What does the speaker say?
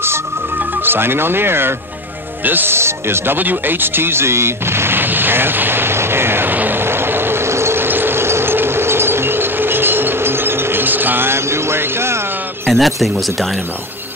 Signing on the air, this is WHTZ FM. It's time to wake up. And that thing was a dynamo.